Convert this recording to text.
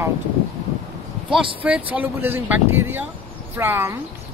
Phosphate solubilizing bacteria from